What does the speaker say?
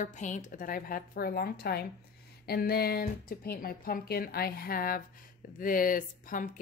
Paint that I've had for a long time. And then to paint my pumpkin, I have this